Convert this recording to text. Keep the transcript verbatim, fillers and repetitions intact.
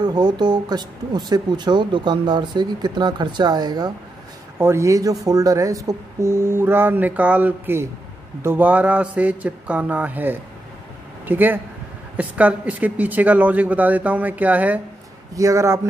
हो तो कस्ट उससे पूछो दुकानदार से कि कितना खर्चा आएगा। और ये जो फोल्डर है इसको पूरा निकाल के दोबारा से चिपकाना है, ठीक है। इसका इसके पीछे का लॉजिक बता देता हूँ मैं क्या है कि अगर आपने।